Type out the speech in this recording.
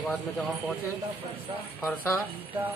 बाद में जब हम पहुँचे फरसा।